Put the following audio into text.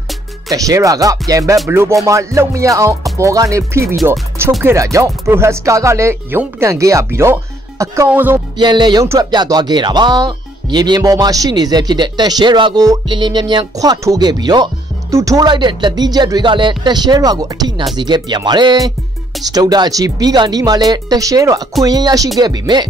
တရှဲရာကပြိုင်ဘက်ဘလိုပေါ်မှာလှုပ်မရအောင်အပေါ်ကနေဖိပြီးတော့ချုပ်ခဲ့တာကြောင့်ပရိုဟက်စကာကလည်းရုန်းကန်ခဲ့ရပြီးတော့အကောင်းဆုံးပြန်လဲရုန်းထွက်ပြသွားခဲ့တာပါ။မြေပြင်ပေါ်မှာရှိနေဆဲဖြစ်တဲ့တက်ရှဲရာကိုလင်းလင်းမြန်မြန်ခွထိုးခဲ့ပြီးတော့သူထိုးလိုက်တဲ့လက်သီးချက်တွေကလည်းတက်ရှဲရာကိုအထိနာစေခဲ့ပြန်ပါတယ်။စတုဒ္ဒချီပြီးကန်ဒီမှာလည်းတက်ရှဲရာအခွင့်အရေးရရှိခဲ့ပေမဲ့